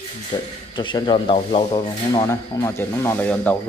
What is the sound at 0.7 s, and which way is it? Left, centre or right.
Speech, centre.